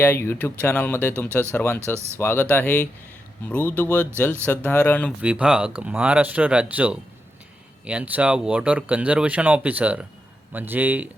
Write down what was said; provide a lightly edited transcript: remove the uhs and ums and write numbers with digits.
या यूट्यूब चॅनलमध्ये तुमचं सर्वांचं स्वागत आहे. मृद व जलसंधारण विभाग, महाराष्ट्र राज्य यांचा water conservation officer म्हणजे.